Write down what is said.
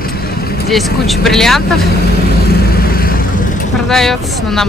Здесь куча бриллиантов продается, но нам